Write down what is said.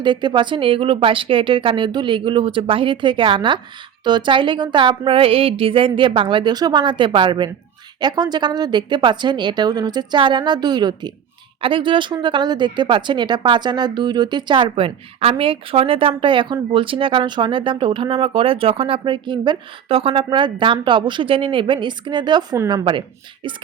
দেখতে পাচ্ছেন এগুলো 22 ক্যারেটের কানের দুল, এগুলো হচ্ছে বাইরে থেকে আনা। তো চাইলে কিন্তু আপনারা এই ডিজাইন দিয়ে বাংলাদেশেও বানাতে পারবেন। এখন যে কানের দুল দেখতে পাচ্ছেন এটা ওজন হচ্ছে 4 আনা 2 রতি। আরেক জোড়া সুন্দর কানের দুল দেখতে পাচ্ছেন, এটা 5 আনা 2 রতি 4 পয়েন্ট। আমি এই স্বর্ণের দামটা এখন বলছি না, কারণ স্বর্ণের দামটা ওঠানামা করে, যখন আপনারা কিনবেন তখন আপনারা দামটা অবশ্যই জেনে নেবেন স্ক্রিনে দেওয়া ফোন নাম্বারে।